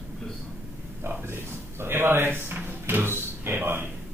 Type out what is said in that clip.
Plus. Ja, precis. Så E bar x plus E bar y.